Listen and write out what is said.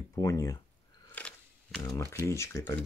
Япония, наклеечка и так.